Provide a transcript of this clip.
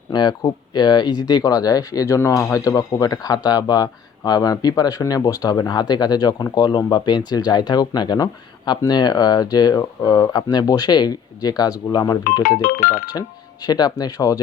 খুব ইজিতেই করা যায়। এজন্য হয়তো বা খুব একটা খাতা বা প্রিপারেশন নিয়ে বসতে হবে না। হাতের কাছে যখন কলম বা পেন্সিল যাই থাকুক না কেন, আপনি বসে যে কাজগুলো আমার ভিডিওতে দেখতে পাচ্ছেন সেটা আপনি সহজে।